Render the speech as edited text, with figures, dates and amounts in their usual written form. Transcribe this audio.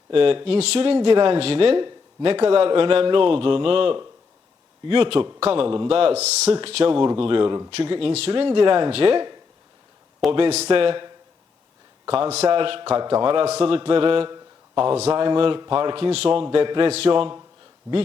İnsülin direncinin ne kadar önemli olduğunu YouTube kanalımda sıkça vurguluyorum. Çünkü insülin direnci obezite, kanser, kalp damar hastalıkları, Alzheimer, Parkinson, depresyon,